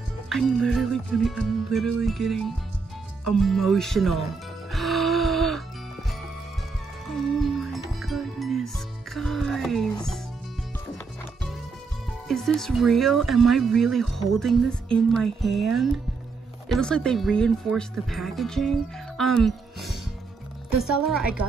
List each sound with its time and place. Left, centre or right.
0.3 s speech: centre
4.6 s music: centre
7.6 s music: centre
12.3 s speech: centre